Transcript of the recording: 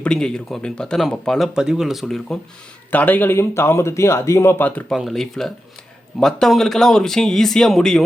எப்படிங்க இருக்கும் அப்படின்னு பார்த்தா, நம்ம பல பதிவுகளில் சொல்லியிருக்கோம். தடைகளையும் தாமதத்தையும் அதிகமாக பார்த்துருப்பாங்க லைஃப்பில். மற்றவங்களுக்கெல்லாம் ஒரு விஷயம் ஈஸியாக முடியும்.